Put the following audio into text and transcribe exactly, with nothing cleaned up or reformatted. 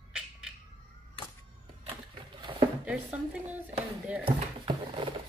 There's something else in there.